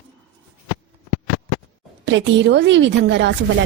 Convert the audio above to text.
ప్రతిరోజు ఈ విధంగా రాశి ఫలాలు.